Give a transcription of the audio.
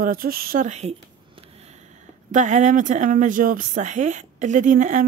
الشرح. ضع علامة أمام الجواب الصحيح. الذين.